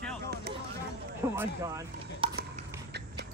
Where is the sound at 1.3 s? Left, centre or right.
Centre.